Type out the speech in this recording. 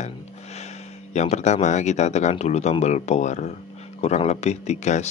Yang pertama, kita tekan dulu tombol power kurang lebih 3